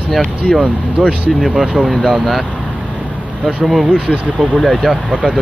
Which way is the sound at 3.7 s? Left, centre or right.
Centre.